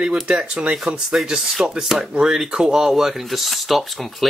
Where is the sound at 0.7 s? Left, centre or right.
Centre.